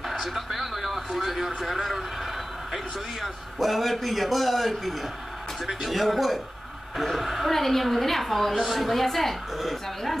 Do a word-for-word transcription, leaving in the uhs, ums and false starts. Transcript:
Se están pegando ahí abajo. Sí, señor, se agarraron. Enzo Díaz. Puede haber piña, puede haber piña. Se metió. Señor juez. Una teníamos que tener a favor, loco, no podía ser. O sea, Belgrano.